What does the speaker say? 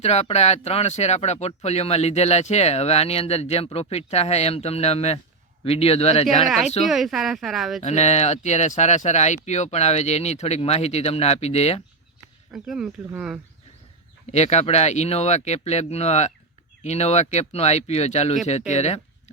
મિત્રો, આપણા આ ત્રણ શેર આપણા પોર્ટફોલિયોમાં લીધેલા છે. હવે આની અંદર જેમ પ્રોફિટ થાય એમ તમને અમે વિડીયો દ્વારા જાણ કરશું. આઈપીઓ સારા સારા આવે છે. અને અત્યારે સારા સારા આઈપીઓ પણ આવે છે, એની થોડીક માહિતી તમને આપી દઈએ. આ કેમ એટલું? હા. એક આપણા ઇનોવા કેપનો આઈપીઓ ચાલુ છે અત્યારે.